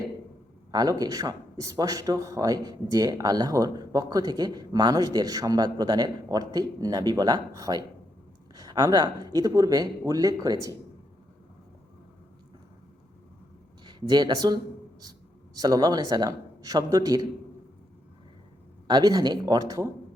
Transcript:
আলোকে স্পষ্ট হয় যে আল্লাহর পক্ষ থেকে মানুষদের সংবাদ প্রদানের অর্থেই নবী বলা হয়। আমরা ইতিপূর্বে উল্লেখ করেছি যে রাসূল সাল্লাল্লাহু আলাইহি সাল্লাম শব্দটির আবিধানিক অর্থ।